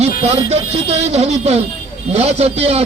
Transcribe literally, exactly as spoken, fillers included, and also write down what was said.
ही पारदर्शी तरी झाली पण यासाठी.